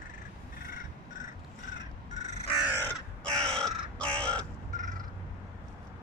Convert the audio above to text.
(no speech)